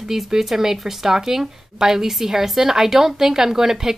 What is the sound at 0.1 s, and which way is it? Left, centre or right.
Speech, centre.